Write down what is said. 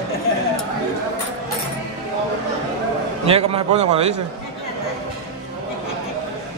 Mira cómo se pone cuando dice.